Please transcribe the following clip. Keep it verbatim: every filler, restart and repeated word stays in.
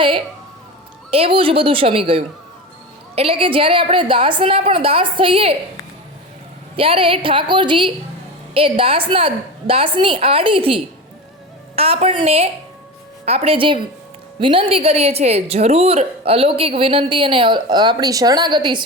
એવું જ બધું શમી ગયું. એટલે કે જ્યારે આપણે દાસના પણ દાસ થઈએ ત્યારે ઠાકોરજી એ દાસના દાસની આડીથી આપણને આપણે જે વિનંતી કરીએ છીએ, જરૂર અલૌકિક વિનંતી અને આપણી શરણાગતિ.